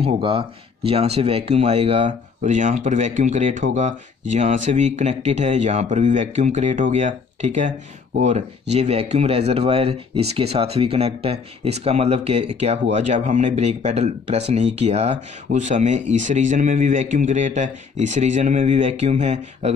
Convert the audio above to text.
होगा, यहाँ से वैक्यूम आएगा और यहाँ पर वैक्यूम क्रिएट होगा, यहाँ से भी कनेक्टेड है, यहाँ पर भी वैक्यूम क्रिएट हो गया, ठीक है। और ये वैक्यूम रिजर्वायर इसके साथ भी कनेक्ट है। इसका मतलब क्या हुआ, जब हमने brake pedal press नहीं किया उस समय इस रीजन में भी वैक्यूम क्रिएट है, इस रीजन में भी वैक्यूम है।